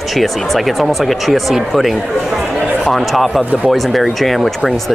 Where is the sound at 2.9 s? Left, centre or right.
Centre.